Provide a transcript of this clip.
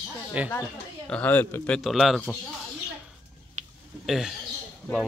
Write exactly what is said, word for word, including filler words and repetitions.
Este, ajá, del pepeto largo. Eh, vamos.